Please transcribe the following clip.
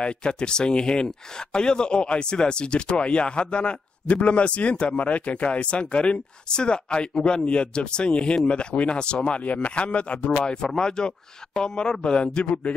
Ay ka tirsan yihiin. Iyada oo ay sidaasi jirto ayaa haddana diblomaasiyiinta Maraykanka aysan qarin sida ay uga niyad jabsan yihiin madaxweynaha Soomaaliya Maxamed Cabdulaahi Farmaajo oo marar badan dib u dhigay.